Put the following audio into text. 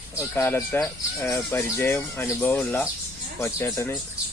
കാലത്തെ പരിചയം അനുഭവമുള്ള കൊച്ചേട്ടന്.